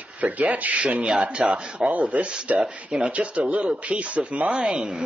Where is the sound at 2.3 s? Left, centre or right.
Right.